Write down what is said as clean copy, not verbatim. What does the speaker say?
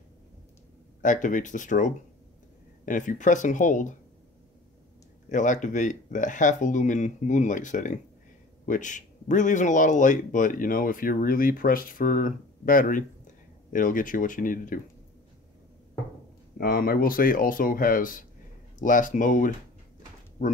Activates the strobe. And if you press and hold, it'll activate that half a lumen moonlight setting, which really isn't a lot of light, but you know, if you're really pressed for battery, it'll get you what you need to do. I will say it also has last mode.